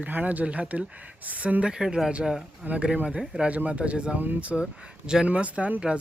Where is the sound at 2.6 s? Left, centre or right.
Right.